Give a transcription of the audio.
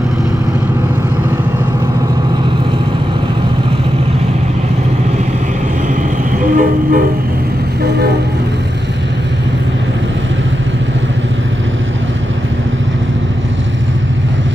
(no speech)